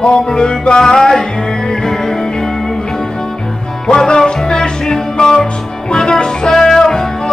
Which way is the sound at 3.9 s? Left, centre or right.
Centre.